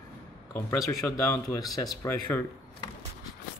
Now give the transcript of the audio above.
Compressor shut down to excess pressure.